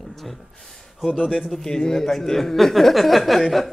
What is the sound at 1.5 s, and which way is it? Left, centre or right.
Speech, centre.